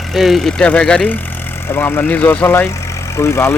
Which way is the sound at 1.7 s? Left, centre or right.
Left.